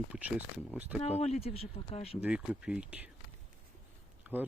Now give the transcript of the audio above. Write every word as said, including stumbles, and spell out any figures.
Почистимо. Ось така. На огляді вже покажемо. Дві копійки.